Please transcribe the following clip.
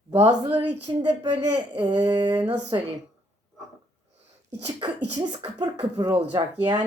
Bazıları için de böyle nasıl söyleyeyim? İçiniz kıpır kıpır olacak. Yani.